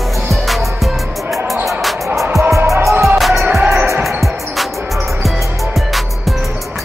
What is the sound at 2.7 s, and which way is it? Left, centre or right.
Music, right.